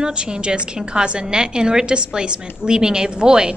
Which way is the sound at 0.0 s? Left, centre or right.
Right.